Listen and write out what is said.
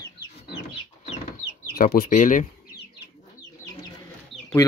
S-a pus pe ele.